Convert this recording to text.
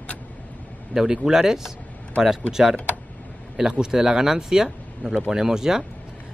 de auriculares para escuchar el ajuste de la ganancia. Nos lo ponemos ya.